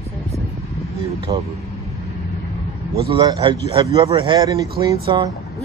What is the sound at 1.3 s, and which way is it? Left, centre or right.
Speech, centre.